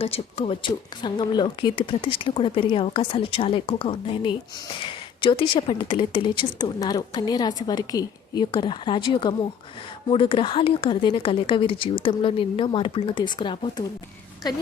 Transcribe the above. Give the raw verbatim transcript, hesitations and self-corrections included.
చెప్పుకోవచ్చు. సంఘంలో కీర్తి ప్రతిష్టలు కూడా పెరిగే అవకాశాలు చాలా ఎక్కువగా ఉన్నాయని జ్యోతిష పండితులే తెలియజేస్తూ ఉన్నారు. కన్యరాశి వారికి ఈ యొక్క రాజయోగము మూడు గ్రహాల యొక్క అరుదైన కలయిక వీరి జీవితంలో ఎన్నో మార్పులను తీసుకురాబోతుంది. కన్య.